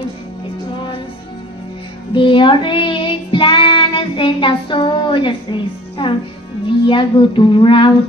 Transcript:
They are eight planets in the solar system. We are go to round.